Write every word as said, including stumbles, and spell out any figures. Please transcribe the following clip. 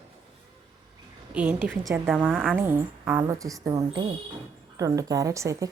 ఏం టిఫిన్ చేద్దామా అని ఆలోచిస్తూ ఉంటే రెండు క్యారెట్స్ అయితే.